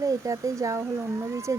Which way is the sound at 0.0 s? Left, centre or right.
Right.